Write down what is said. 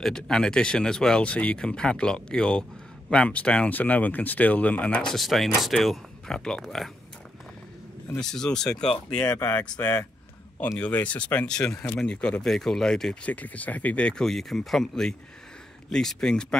an addition as well, so you can padlock your ramps down so no one can steal them, and that's a stainless steel padlock there. And this has also got the airbags there on your rear suspension, and when you've got a vehicle loaded, particularly if it's a heavy vehicle, you can pump the leaf springs back.